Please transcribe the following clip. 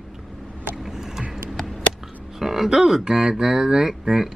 So it does.